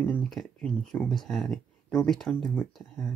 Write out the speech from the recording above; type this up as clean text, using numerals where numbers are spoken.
In the kitchen, so was Harry. Dobby turned and looked at Harry.